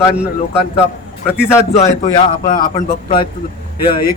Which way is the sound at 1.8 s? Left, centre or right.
Left.